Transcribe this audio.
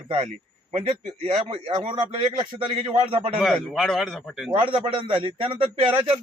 आली. म्हणजे यावरून आपल्याला एक लक्षात आली की याची वाढ झपाट्याने झाली. वाढ झपाट्याने. वाढ झपाट्याने झाली. त्यानंतर पेराच्या.